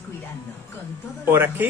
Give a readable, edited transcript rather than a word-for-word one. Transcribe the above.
Por aquí.